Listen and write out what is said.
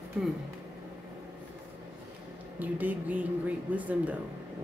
You did gain great wisdom though.